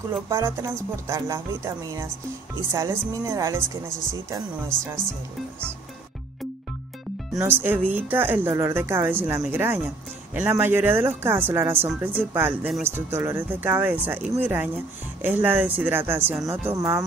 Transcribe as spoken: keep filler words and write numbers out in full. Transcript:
Para transportar las vitaminas y sales minerales que necesitan nuestras células. Nos evita el dolor de cabeza y la migraña. En la mayoría de los casos, la razón principal de nuestros dolores de cabeza y migraña es la deshidratación. No tomamos